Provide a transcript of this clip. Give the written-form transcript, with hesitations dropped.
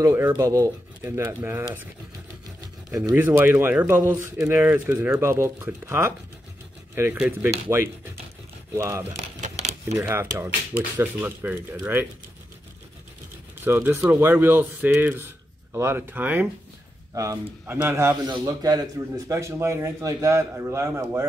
Little air bubble in that mask. And the reason why you don't want air bubbles in there is because an air bubble could pop and it creates a big white blob in your halftone, which doesn't look very good, right? So this little wire wheel saves a lot of time. I'm not having to look at it through an inspection light or anything like that. I rely on my wire.